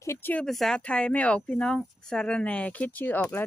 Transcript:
คิดชื่อภาษาไทยไม่ออกพี่น้องสะระแหน่คิดชื่อออกแล้ว